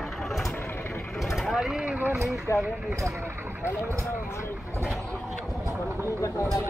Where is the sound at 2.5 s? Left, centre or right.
Left.